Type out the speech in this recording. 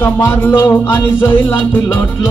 मारलो आनी जैलांत लोटलो.